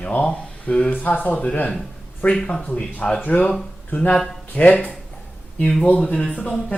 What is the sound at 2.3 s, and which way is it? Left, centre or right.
Speech, centre.